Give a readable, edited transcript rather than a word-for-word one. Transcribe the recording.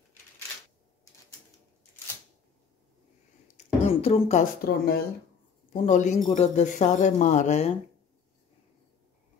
Într-un castronel pun o lingură de sare mare.